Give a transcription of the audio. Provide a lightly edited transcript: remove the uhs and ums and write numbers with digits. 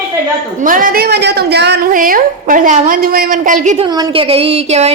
મને તો એમ જ હતું કે જવાનું હે એમ, પણ આ મંજુમાઈ મને કાલ કીધું ને, મને કે ઈ કહેવાય.